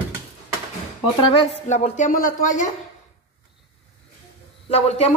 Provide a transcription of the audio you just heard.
Otra vez, la volteamos la toalla. La volteamos.